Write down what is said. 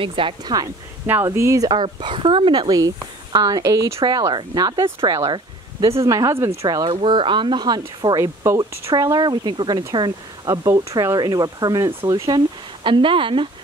Exact time. Now these are permanently on a trailer, not this trailer. This is my husband's trailer. We're on the hunt for a boat trailer. We think we're going to turn a boat trailer into a permanent solution. And then